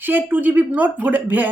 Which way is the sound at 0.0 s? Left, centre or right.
Right.